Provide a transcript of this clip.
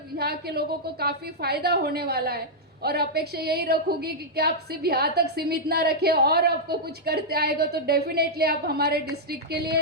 यहाँ के लोगों को काफ़ी फ़ायदा होने वाला है। और अपेक्षा यही रखूंगी कि क्या आप सिर्फ यहाँ तक सीमित ना रखें और आपको कुछ करते आएगा तो डेफिनेटली आप हमारे डिस्ट्रिक्ट के लिए।